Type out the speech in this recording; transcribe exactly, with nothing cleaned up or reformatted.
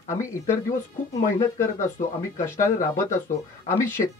आम्ही इतर दिवस खूप मेहनत करत असतो, आम्ही कष्टाने राबत असतो, आम्ही शेतकरी.